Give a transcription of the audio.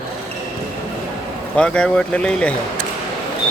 પગ આવ્યો એટલે લઈ લે.